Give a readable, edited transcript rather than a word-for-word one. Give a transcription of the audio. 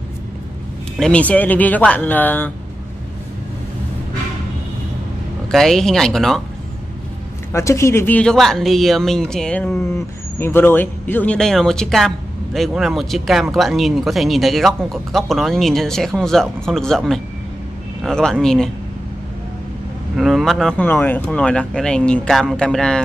Để mình sẽ review cho các bạn cái hình ảnh của nó. Và trước khi review cho các bạn thì mình vừa rồi, ví dụ như đây là một chiếc cam, đây cũng là một chiếc cam mà các bạn nhìn có thể nhìn thấy cái góc của nó nhìn sẽ không rộng, không được rộng này. Đó, các bạn nhìn này, mắt nó không lòi ra. Cái này nhìn camera.